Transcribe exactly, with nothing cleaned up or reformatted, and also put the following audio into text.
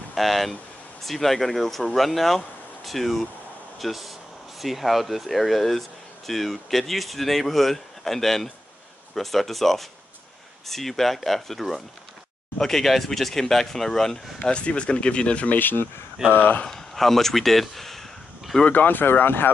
And Steve and I are gonna go for a run now to just see how this area is, to get used to the neighborhood, and then we're gonna start this off. See you back after the run. Okay guys, we just came back from a run. Uh, Steve is gonna give you the information, Yeah. uh, how much we did. We were gone for around half.